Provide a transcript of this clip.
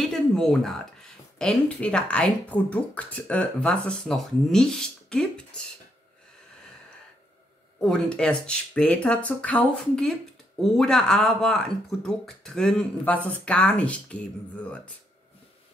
Jeden Monat entweder ein Produkt, was es noch nicht gibt und erst später zu kaufen gibt, oder aber ein Produkt drin, was es gar nicht geben wird.